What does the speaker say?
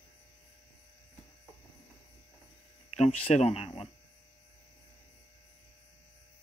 Don't sit on that one.